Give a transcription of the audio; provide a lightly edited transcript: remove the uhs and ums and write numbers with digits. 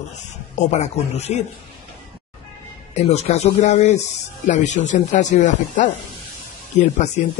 O para conducir. En los casos graves, la visión central se ve afectada y el paciente